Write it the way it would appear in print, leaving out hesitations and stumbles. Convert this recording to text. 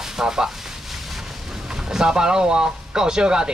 300，300拢有哦，敢有小家庭？